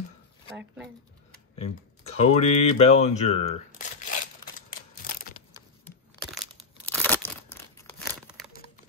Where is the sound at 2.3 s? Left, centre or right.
Centre.